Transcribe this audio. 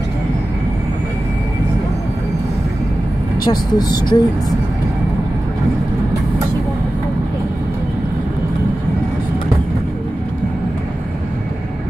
Chester Street.